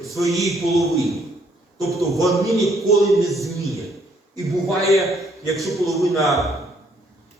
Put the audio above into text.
Своїй половині. Тобто вони ніколи не змінять. І буває, якщо половина.